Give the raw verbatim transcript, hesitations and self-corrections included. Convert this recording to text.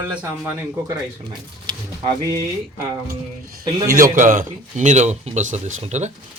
సాంబాని ఇంకొక రైస్ ఉన్నాయి. అవి ఆమ్, పిల్లలు ఇది ఒక మీరు బస్తా తీసుకుంటారా?